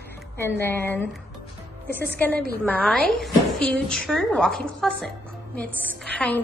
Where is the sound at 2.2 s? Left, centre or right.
Centre.